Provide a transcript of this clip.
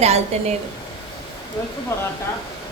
രാവിലെ തന്നെയാണ്. പൊറോട്ട.